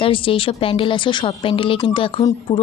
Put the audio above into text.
যেই সব প্যান্ডেল আছে সব প্যান্ডেলে কিন্তু এখন পুরো।